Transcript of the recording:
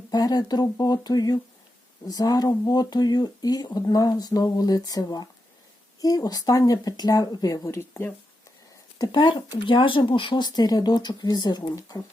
Перед роботою, за роботою і одна знову лицева. І остання петля виворітня. Тепер в'яжемо шостий рядочок візерунка.